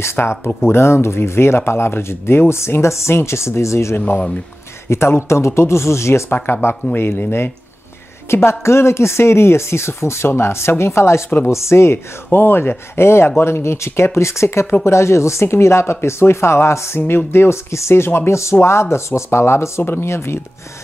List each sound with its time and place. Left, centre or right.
0.0 s speech: left